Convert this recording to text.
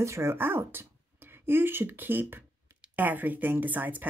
Throw out. You should keep everything, decides Peppa.